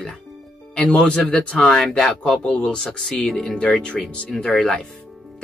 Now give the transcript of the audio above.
And most of the time, that couple will succeed in their dreams, in their life.